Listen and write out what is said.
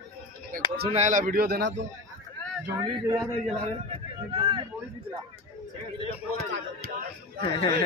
ଶୁନ, ହେଲା ଭିଡିଓ ଦେନା ତ। ଜଙ୍ଗଲି କେ ୟାଦ ହେଇଗଲା ରେ। ଜଙ୍ଗଲି ପଡ଼ି ଦେଇଥିଲା।